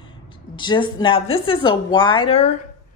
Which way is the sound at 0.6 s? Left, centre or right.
Centre.